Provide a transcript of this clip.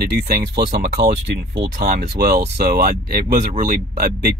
To do things. Plus, I'm a college student full time as well, so it wasn't really a big